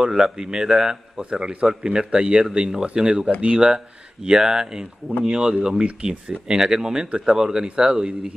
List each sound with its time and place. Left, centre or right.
0.0 s speech: centre